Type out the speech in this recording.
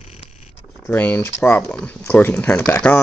Strange problem. Of course, you can turn it back on.